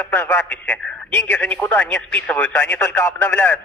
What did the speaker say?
Записи. Деньги же никуда не списываются, они только обновляются.